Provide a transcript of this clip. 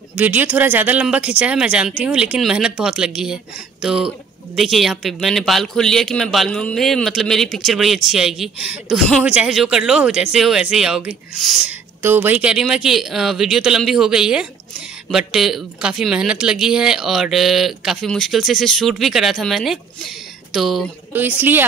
Video थोड़ा ज़्यादा लंबा खींचा है मैं जानती हूँ, लेकिन मेहनत बहुत लगी है। तो देखिए यहाँ पे मैंने बाल खोल लिया कि मैं बाल में मतलब मेरी पिक्चर बड़ी अच्छी आएगी, तो चाहे जो कर लो जैसे हो वैसे ही आओगे। तो वही कह रही हूँ मैं कि वीडियो तो लंबी हो गई है, बट काफ़ी मेहनत लगी है और काफ़ी मुश्किल से इसे शूट भी करा था मैंने, तो इसलिए।